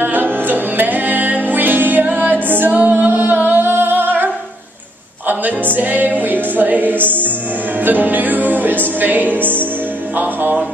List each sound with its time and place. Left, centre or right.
0.0 s music: right
3.9 s music: right
5.3 s music: right